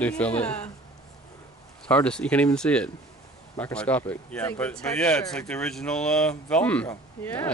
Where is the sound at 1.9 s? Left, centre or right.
Centre.